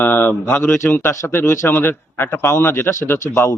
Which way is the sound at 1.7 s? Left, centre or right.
Left.